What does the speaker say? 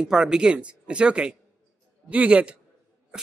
Part begins. And say, okay, do you get